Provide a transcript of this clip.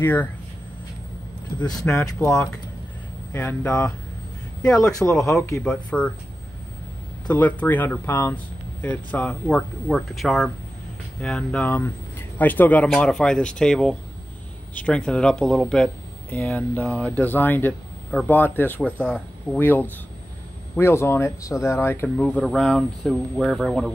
Here to this snatch block, and yeah, it looks a little hokey, but to lift 300 pounds, it's worked a charm. And I still got to modify this table, strengthen it up a little bit, and designed it or bought this with wheels on it so that I can move it around to wherever I want to.